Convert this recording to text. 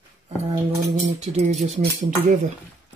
And all we need to do is just mix them together.